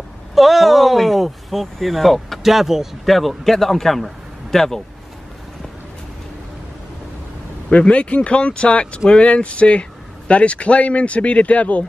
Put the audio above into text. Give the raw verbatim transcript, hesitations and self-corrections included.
Oh, Holy fucking hell. Fuck. Devil. Devil. Get that on camera. Devil. We're making contact with an entity that is claiming to be the devil.